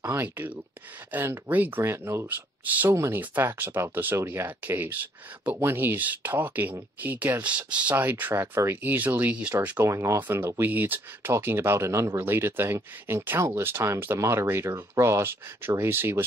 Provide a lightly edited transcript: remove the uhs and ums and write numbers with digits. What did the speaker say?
I do. And Ray Grant knows so many facts about the Zodiac case, but when he's talking, he gets sidetracked very easily. He starts going off in the weeds, talking about an unrelated thing, and countless times the moderator, Ross Geraci, was